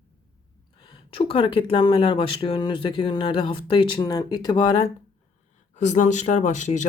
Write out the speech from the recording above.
Çok hareketlenmeler başlıyor önünüzdeki günlerde, hafta içinden itibaren hızlanışlar başlayacak.